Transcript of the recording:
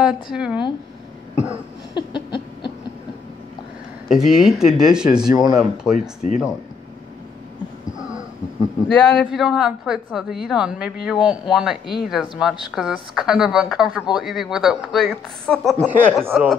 That too. If you eat the dishes, you won't have plates to eat on. Yeah, and if you don't have plates to eat on, maybe you won't want to eat as much because it's kind of uncomfortable eating without plates. Yeah, so.